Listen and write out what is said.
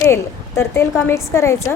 तेल. तर तेल का मिक्स करायचं?